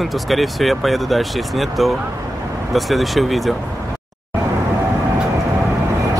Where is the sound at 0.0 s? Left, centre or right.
Centre.